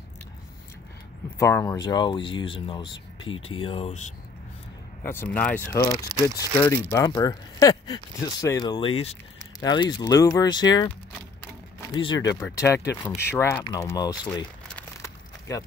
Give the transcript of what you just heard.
Farmers are always using those PTOs. Got some nice hooks, good sturdy bumper, to say the least. Now these louvers here, these are to protect it from shrapnel mostly. Got